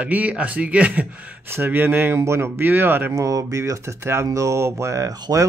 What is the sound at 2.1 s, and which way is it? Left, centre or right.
Speech, right.